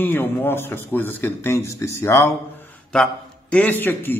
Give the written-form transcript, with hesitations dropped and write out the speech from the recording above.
Eu mostro as coisas que ele tem de especial, tá? Este aqui.